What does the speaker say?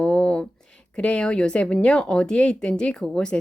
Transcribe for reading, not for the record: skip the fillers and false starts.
그래요. 요셉은요, 어디에 있든지 그곳에.